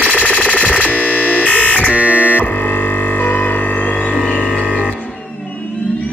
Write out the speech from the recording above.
(no speech)